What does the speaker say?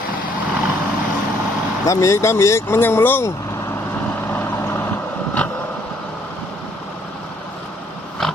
ดำอีก ดำอีก มันยังบ่ลง